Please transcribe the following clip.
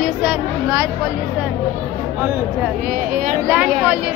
Pollution, noise pollution, land pollution.